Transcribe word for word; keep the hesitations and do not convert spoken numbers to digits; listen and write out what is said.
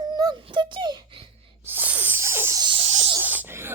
넌 됐지?